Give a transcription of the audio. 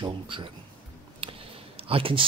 Children. I can